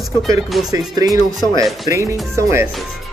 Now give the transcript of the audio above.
Que eu quero que vocês treinem são essas.